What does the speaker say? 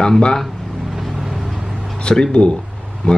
Tambah 1000.